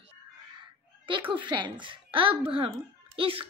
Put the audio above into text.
देखो फ्रेंड्स, अब हम इस।